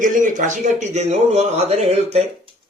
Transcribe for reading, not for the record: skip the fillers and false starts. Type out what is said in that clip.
ಗೆಲ್ಲಿಂಗೆ ಕಾಶಿ ಕಟ್ಟಿದ್ದೆ, ನೋಡುವ, ಆದರೆ ಹೇಳುತ್ತೆ.